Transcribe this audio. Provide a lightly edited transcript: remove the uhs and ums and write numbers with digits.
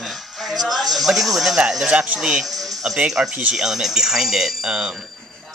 But even within that, there's actually a big RPG element behind it.